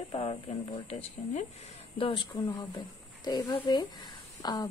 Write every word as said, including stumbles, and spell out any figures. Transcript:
পাওয়ার gain voltage গেইনের দশ গুণ হবে। তো এইভাবে।